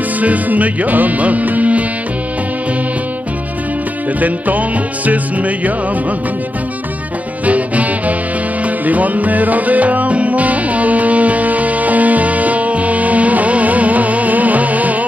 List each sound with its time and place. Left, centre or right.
0.2 s music: right
4.2 s music: right
7.4 s music: right